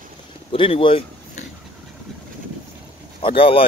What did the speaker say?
But anyway, I got like